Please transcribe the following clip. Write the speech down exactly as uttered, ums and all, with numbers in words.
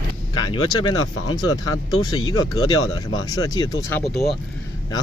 感觉这边的房子它都是一个格调的，是吧？设计都差不多。然。